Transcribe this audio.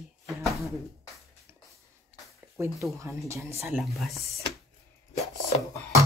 Kwentuhan dyan sa labas. So,